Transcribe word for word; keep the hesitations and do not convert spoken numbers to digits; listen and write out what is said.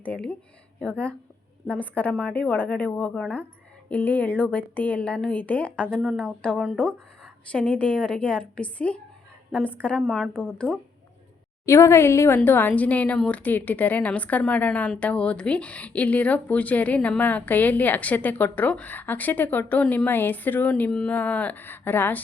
ಅಂತೇಳಿ ಇವಾಗ ನಮಸ್ಕಾರ ಮಾಡಿ ಒಳಗಡೆ ಹೋಗೋಣ. ಇಲ್ಲಿ ಎಳ್ಳು ಬತ್ತಿ ಎಲ್ಲನೂ ಇದೆ, ಅದನ್ನು ನಾವು ತಗೊಂಡು ಶನಿದೇವರಿಗೆ ಅರ್ಪಿಸಿ ನಮಸ್ಕಾರ ಮಾಡಬಹುದು. ಇವಾಗ ಇಲ್ಲಿ ಒಂದು ಆಂಜನೇಯನ ಮೂರ್ತಿ ಇಟ್ಟಿದ್ದಾರೆ, ನಮಸ್ಕಾರ ಮಾಡೋಣ ಅಂತ ಹೋದ್ವಿ. ಇಲ್ಲಿರೋ ಪೂಜಾರಿ ನಮ್ಮ ಕೈಯಲ್ಲಿ ಅಕ್ಷತೆ ಕೊಟ್ಟರು. ಅಕ್ಷತೆ ಕೊಟ್ಟು ನಿಮ್ಮ ಹೆಸರು, ನಿಮ್ಮ ರಾಶಿ.